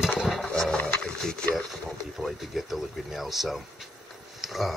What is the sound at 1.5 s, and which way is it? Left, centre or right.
Speech, centre.